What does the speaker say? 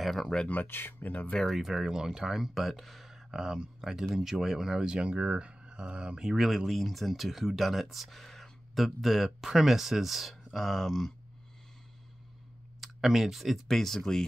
I haven't read much in a very, very long time, but I did enjoy it when I was younger. He really leans into whodunnits. The premise is, I mean, it's basically